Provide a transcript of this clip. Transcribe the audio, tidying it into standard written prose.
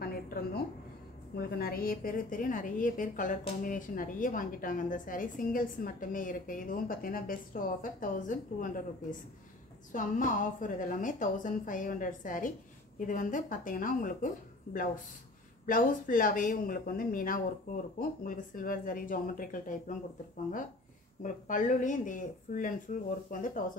பண்ணிகிட்டு இருந்தோம். உங்களுக்கு நிறைய பேர் தெரியும், நிறைய பேர் கலர் காம்பினேஷன் நிறைய வாங்கிட்டாங்க. அந்த சாரீ சிங்கிள்ஸ் மட்டுமே இருக்குது. இதுவும் பார்த்தீங்கன்னா best offer 1200 rupees. So அம்மா ஆஃபர் இதெல்லாமே 1500 சாரீ. இது வந்து பார்த்தீங்கன்னா உங்களுக்கு ப்ளவுஸ் ஃபுல்லாகவே உங்களுக்கு வந்து மீனா ஒர்க்கும் இருக்கும். உங்களுக்கு சில்வர் ஜரி ஜாமெட்ரிக்கல் டைப்லும் கொடுத்துருப்பாங்க. உங்களுக்கு பல்லுலேயும் இந்த full and full work வந்து.